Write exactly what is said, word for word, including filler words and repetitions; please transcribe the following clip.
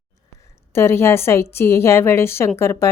तर ह्या साईजची ह्या वेळेस शंकरपाळी.